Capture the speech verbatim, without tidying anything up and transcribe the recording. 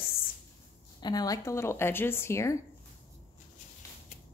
And I like the little edges here.